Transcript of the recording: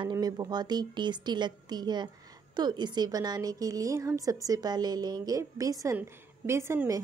खाने में बहुत ही टेस्टी लगती है। तो इसे बनाने के लिए हम सबसे पहले लेंगे बेसन। बेसन में।